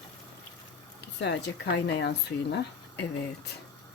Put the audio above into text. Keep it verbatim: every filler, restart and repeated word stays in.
Güzelce kaynayan suyuna. Evet.